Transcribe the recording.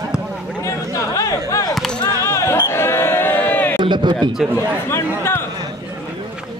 கொண்ட போட்டி.